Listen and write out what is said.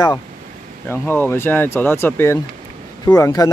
然后我们现在走到这边，突然看到。